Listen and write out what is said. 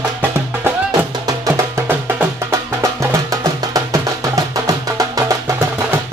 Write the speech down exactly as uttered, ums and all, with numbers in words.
(no speech)